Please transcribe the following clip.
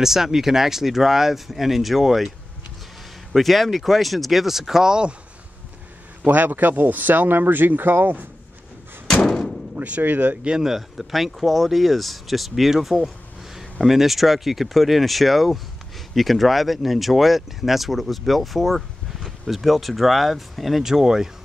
It's something you can actually drive and enjoy. But if you have any questions, give us a call. We'll have a couple cell numbers you can call. I want to show you, again, the paint quality is just beautiful. I mean, this truck you could put in a show. You can drive it and enjoy it, and that's what it was built for. It was built to drive and enjoy.